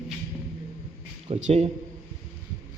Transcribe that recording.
કોઈ છે અહીંયા?